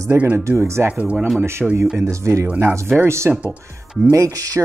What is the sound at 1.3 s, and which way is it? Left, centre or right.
Speech, right.